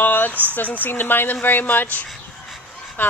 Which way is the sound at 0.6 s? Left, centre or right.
Left.